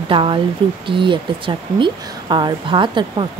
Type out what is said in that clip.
ডাল, রুটি, একটা চাটনি আর ভাত আর পাঁপড়।